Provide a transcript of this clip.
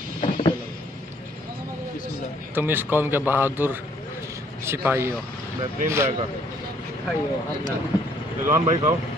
तुम इस कौम के बहादुर सिपाही हो। बेहतरीन जायका। रिजवान भाई खाओ।